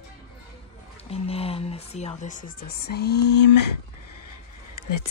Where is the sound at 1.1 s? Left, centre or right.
Centre.